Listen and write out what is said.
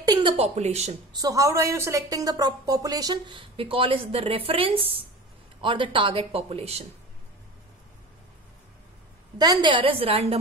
The population. So how are you selecting the population? We call it the reference or the target population. Then there is random.